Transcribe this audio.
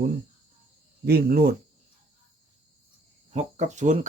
0 วิ่งรูด 6 กับ 0